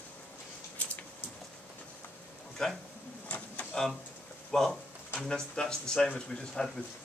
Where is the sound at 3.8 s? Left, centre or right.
Centre.